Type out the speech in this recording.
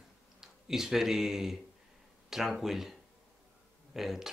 It's very tranquil.